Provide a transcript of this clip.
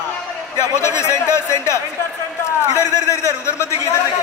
Yeah, both of you center, center. इधर इधर इधर इधर, उधर मत देखिए, इधर देखिए।